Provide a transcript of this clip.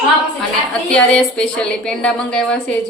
અને અત્યારે સ્પેશિયલી પેંડા મંગાવ્યા છે.